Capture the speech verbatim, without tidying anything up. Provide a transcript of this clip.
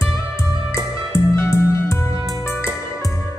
(no speech)